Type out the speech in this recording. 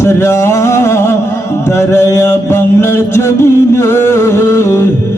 দাঁড়ায়া বাংলার জমিনে।